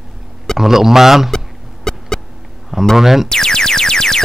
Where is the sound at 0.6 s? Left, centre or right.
Centre.